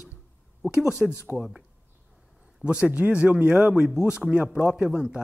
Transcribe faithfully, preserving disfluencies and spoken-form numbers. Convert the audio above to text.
O que você descobre? Você diz: eu me amo e busco minha própria vantagem.